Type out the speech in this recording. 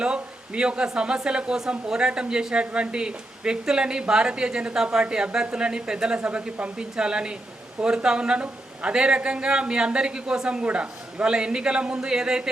మీ యొక్క సమస్యల కోసం పోరాటం చేసేటువంటి వ్యక్తులని భారతీయ జనతా పార్టీ అభ్యర్థులని పెద్దల సభకి పంపించాలని కోరుతా ఉన్నాను. అదే రకంగా మీ అందరికీ కోసం కూడా ఇవాళ ఎన్నికల ముందు ఏదైతే